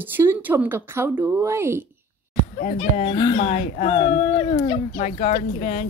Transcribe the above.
ชื่นชมกับเขาด้วย And then my garden bench.